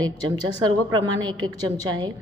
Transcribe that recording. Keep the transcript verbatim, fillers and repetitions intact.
एक चमचा, सर्व प्रमाण एक एक चमचा आहे.